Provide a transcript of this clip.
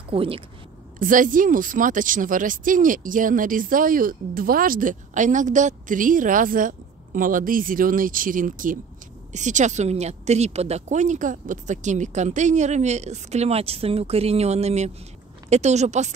Подоконник. За зиму с маточного растения я нарезаю дважды, а иногда три раза молодые зеленые черенки. Сейчас у меня три подоконника вот с такими контейнерами с клематисами укорененными. Это уже